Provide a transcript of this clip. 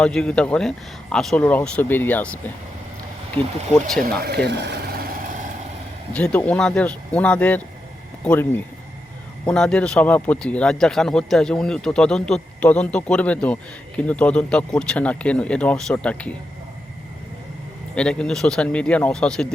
সহযোগিতা করে আসল রহস্য বেরিয়ে আসবে, কিন্তু করছে না কেন? যেহেতু ওনাদের ওনাদের কর্মী, ওনাদের সভাপতি রাজ্জাক খান হত্যা হয়েছে, উনি তো তদন্ত তদন্ত করবে তো, কিন্তু তদন্ত করছে না কেন? এর রহস্যটা কী? এটা কিন্তু সোশ্যাল মিডিয়া নওশাদ।